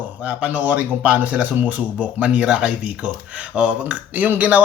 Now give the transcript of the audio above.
Panoorin kung paano sila sumusubok, manira kay Vico. Oh, yung ginawa